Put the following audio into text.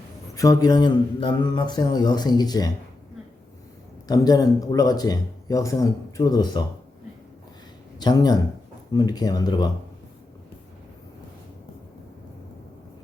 중학교 1학년 남학생하고 여학생이겠지? 남자는 올라갔지? 여학생은 줄어들었어. 작년 한번 이렇게 만들어봐.